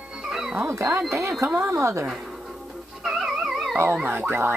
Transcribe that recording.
Oh, god damn, come on, mother. Oh my god.